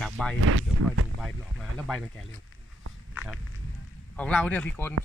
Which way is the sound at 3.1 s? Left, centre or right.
Centre.